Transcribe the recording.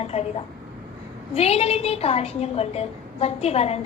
കവിത. വേനലിന്റെ കാഠിന്യം കൊണ്ട് വറ്റി വരണ്ട.